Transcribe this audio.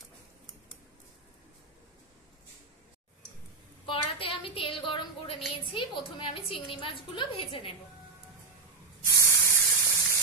কড়াতে আমি তেল গরম করে নিয়েছি। প্রথমে আমি চিংড়ি মাছগুলো ভেজে নেব।